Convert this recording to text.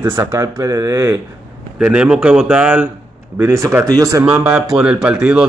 Sacar PLD. Tenemos que votar Vinicio Castillo Semamba por el partido.